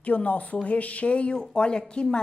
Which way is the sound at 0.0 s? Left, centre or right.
Left.